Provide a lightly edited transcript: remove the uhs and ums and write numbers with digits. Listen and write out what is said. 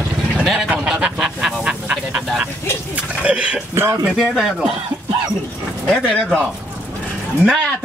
Ne yɛrɛ kɔni t'a dɔn fɛn o fɛn b'a bolo, mais tɛgɛ tɛ d'a kan. Non, mais e tɛ dɔn. E tɛ ne dɔn. N'a y'a.